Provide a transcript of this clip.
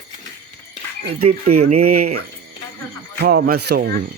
ทิตินี้พ่อมาส่ง